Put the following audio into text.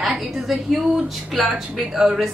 It is a huge clutch with a